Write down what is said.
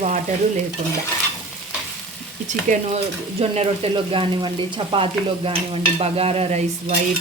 Water లేకుండా. ఈ chicken జొన్న రొట్టెలోకి కానివ్వండి, చపాతీలోకి కానివ్వండి, బగారా రైస్, వైట్.